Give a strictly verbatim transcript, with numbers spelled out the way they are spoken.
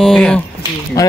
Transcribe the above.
Iya.